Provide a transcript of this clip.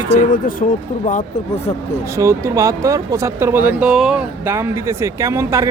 বলছে 70, 72, 75। 70, 72, 75 পর্যন্ত দাম দিতেছে। কেমন টার্গেট?